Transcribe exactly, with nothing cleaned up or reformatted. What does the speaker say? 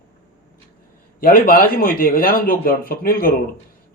यावेळी बालाजी मोहिते, गजानन जोगदंड, स्वप्नील गरुड.